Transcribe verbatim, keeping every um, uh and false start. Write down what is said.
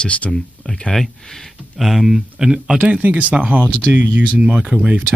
System, okay? Um, and I don't think it's that hard to do using microwave